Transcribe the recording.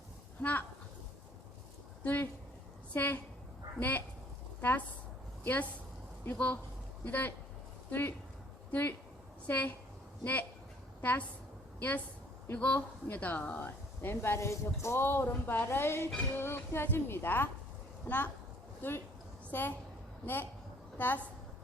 하나, 둘, 셋, 넷, 다섯, 여섯, 일곱, 여덟, 둘, 둘, 셋, 넷, 다섯, 여섯, 일곱, 여덟. 왼발을 접고 오른발을 쭉 펴줍니다. 하나, 둘, 셋, 넷, 다섯,